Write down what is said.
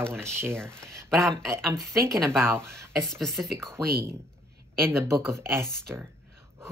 I want to share. But I'm thinking about a specific queen in the book of Esther.